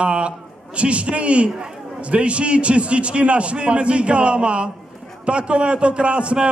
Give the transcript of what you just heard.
A čištění. Zdejší čističky našly mezi kalama takovéto krásné.